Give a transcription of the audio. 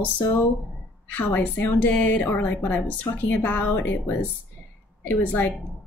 Also how I sounded or like what I was talking about. It was like